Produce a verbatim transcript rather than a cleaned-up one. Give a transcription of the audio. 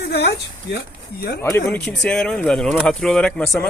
De aç. Ya, yarım Ali, bunu kimseye vermem zaten. Onu hatırı olarak masama.